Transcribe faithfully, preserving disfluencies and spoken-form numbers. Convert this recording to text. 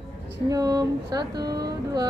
Senyum, satu, dua.